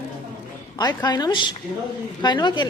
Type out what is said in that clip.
Ay kaynamış. Kaynamak.